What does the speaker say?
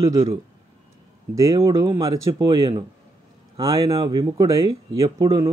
దేవుడు మరచిపోయెను, ఆయన విముఖుడై ఎప్పుడును.